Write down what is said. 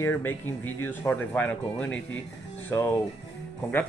Here making videos for the vinyl community. So congratulations.